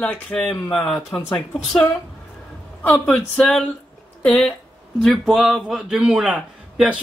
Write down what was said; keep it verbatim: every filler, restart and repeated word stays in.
La crème à trente-cinq pour cent, un peu de sel et du poivre du moulin. Bien sûr.